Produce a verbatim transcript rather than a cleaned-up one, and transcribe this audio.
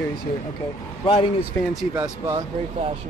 Here he's here. Okay. Riding his fancy Vespa, very fashionable.